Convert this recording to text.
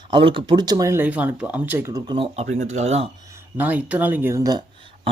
அவளுக்கு பிடிச்ச மாதிரி லைஃப் அமைச்சு கொடுக்கணும் அப்படிங்கிறதுக்காக தான் நான் இத்தனை நாள் இங்கே இருந்தேன்.